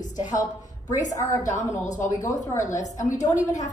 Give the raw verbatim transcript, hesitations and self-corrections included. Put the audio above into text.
To help brace our abdominals while we go through our lifts, and we don't even have